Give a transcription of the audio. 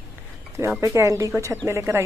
तो यहाँ पे कैंडी को छत में लेकर आई।